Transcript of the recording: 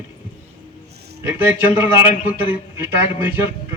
एकदा एक चंद्रनारायण कोणतरी रिटायर्ड मेजर.